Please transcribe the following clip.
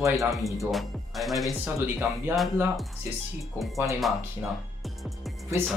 Tu hai la Mito, hai mai pensato di cambiarla? Se sì, con quale macchina? Questa